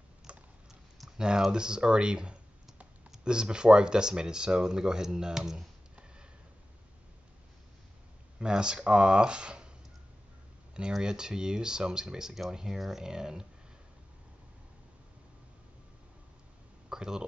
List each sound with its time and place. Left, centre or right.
0.3 s typing: right
1.1 s speech: centre
8.4 s speech: right
11.0 s speech: centre
16.9 s speech: centre